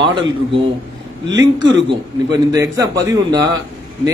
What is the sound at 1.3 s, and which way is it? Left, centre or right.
Speech, right.